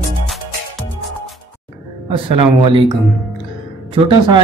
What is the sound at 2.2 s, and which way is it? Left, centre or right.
Speech, centre.